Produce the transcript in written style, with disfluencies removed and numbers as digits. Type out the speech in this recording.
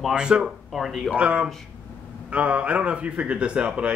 So, R&D orange. I don't know if you figured this out, but